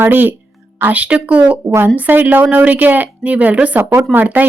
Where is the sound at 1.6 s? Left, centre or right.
Right.